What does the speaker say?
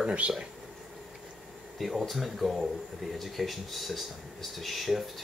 Say? The ultimate goal of the education system is to shift.